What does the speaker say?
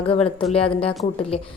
വെളുത്തുള്ളി അതിന്റെ ആ കൂട്ടില്ലേ,